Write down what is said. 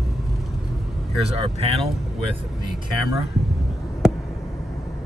Here's our panel with the camera.